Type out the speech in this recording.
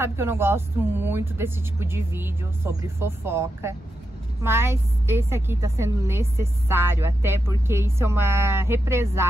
Sabe que eu não gosto muito desse tipo de vídeo sobre fofoca, mas esse aqui tá sendo necessário, até porque isso é uma represália.